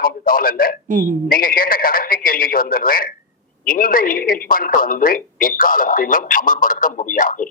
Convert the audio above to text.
நமக்கு கவலை இல்லை. நீங்க கேட்ட கடைசி கேள்விக்கு வந்துடுறேன். இந்த இம்பீச்மெண்ட் வந்து எக்காலத்திலும் அமல்படுத்த முடியாது.